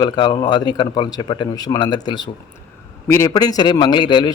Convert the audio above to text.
కాలంలో ఆధునీకరణ పనులు చేపట్టిన విషయం మనందరికీ తెలుసు. మీరు ఎప్పుడైనా సరే మంగళగిరి రైల్వే